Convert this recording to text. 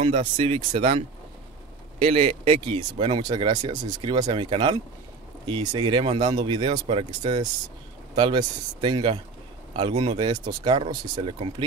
Honda Civic Sedan LX. Bueno, muchas gracias. Inscríbase a mi canal y seguiré mandando videos para que ustedes tal vez tenga alguno de estos carros y se le complique.